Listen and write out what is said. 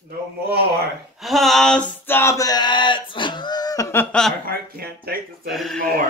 No more. Oh, stop it! Our heart can't take this anymore.